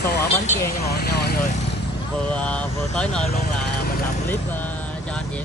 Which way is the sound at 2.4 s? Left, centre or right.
Centre.